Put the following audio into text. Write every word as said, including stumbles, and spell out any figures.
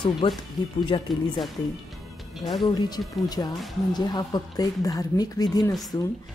सोबत ही पूजा केली जाते. मंगळागौरीची पूजा म्हणजे हा फक्त एक धार्मिक विधी नसून.